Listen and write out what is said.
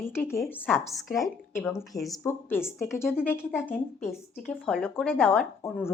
চ্যানেলটিকে সাবস্ক্রাইব এবং Facebook page থেকে যদি দেখে থাকেন পেজটিকে ফলো করে দেওয়ার অনুরোধ।